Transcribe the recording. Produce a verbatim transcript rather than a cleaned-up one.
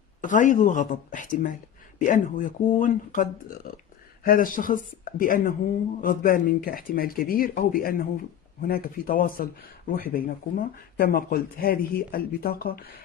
غيظ وغضب، احتمال بأنه يكون قد هذا الشخص بأنه غضبان منك احتمال كبير، أو بأنه هناك في تواصل روحي بينكما. كما قلت هذه البطاقة.